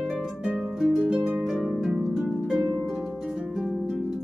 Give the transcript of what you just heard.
(no speech)